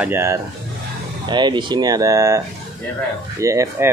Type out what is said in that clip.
Ajar. Di sini ada YFF.